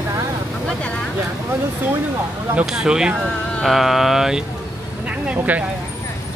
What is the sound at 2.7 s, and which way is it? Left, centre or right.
Speech, centre.